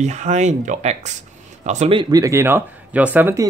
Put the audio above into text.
Behind your X. Now, so let me read again. Your 17